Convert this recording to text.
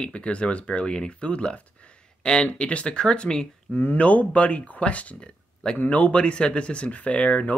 Because there was barely any food left. And it just occurred to me, nobody questioned it. Like, nobody said this isn't fair.